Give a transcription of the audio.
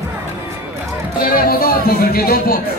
Vedremo dopo, perché dopo.